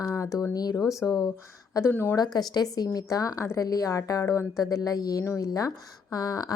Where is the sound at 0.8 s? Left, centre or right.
Centre.